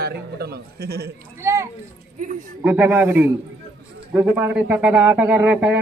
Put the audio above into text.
ಗುಜ್ಜಮಾಗಡಿ ತಂಡದ ಆಟಗಾರರು.